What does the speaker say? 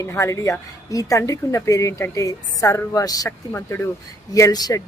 హల్లెలూయా. ఈ తండ్రికి ఉన్న పేరు ఏంటంటే సర్వశక్తిమంతుడు ఎల్.